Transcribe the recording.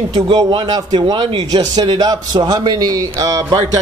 To go one after one, you just set it up. So how many Bartack